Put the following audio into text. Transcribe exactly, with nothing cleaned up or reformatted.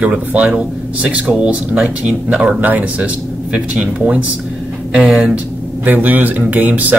Go to the final. Six goals, nineteen or nine assists, fifteen points, and they lose in game seven.